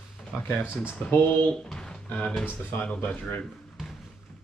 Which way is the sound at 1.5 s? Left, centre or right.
Centre.